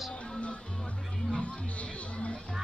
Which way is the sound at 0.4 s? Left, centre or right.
Left.